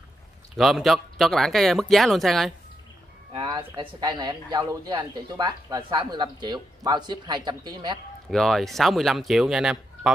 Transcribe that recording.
Rồi mình cho các bạn cái mức giá luôn Sang ơi. Cây này em giao lưu với anh chị chú bác là 65 triệu, bao ship 200 km. Rồi 65 triệu nha anh em, bao.